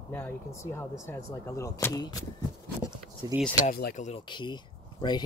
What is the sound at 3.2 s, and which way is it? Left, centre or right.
Speech, centre.